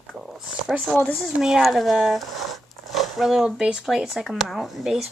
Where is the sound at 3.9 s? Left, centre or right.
Centre.